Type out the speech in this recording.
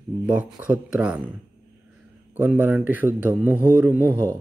বক্ষত্রাণ। কোন বানানটি শুদ্ধ? মুহুর্মুহ।